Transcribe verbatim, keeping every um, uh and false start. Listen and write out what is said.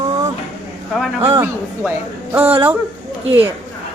เพราะว่านางเป็นผู้หญิงสวย เออ แล้วกี่